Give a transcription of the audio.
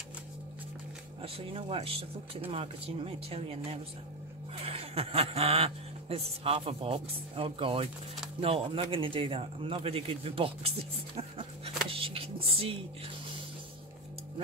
Actually, you know what? I should have looked at the magazine. It might tell you in there. Was it? This is half a box. Oh God. No, I'm not going to do that. I'm not very good with boxes, as you can see.